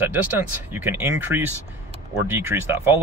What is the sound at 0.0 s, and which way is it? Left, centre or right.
A man's voice, centre.